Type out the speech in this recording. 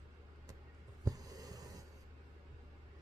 (no speech)